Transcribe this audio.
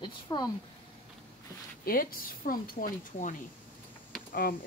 It's from 2020.